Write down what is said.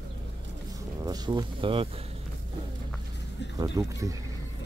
Хорошо, так. Продукты.